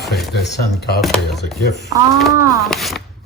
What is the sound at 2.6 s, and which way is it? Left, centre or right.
Speech, centre.